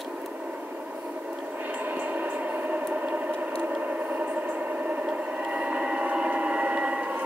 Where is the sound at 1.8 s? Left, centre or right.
Right.